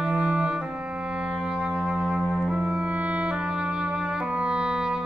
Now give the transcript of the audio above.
(no speech)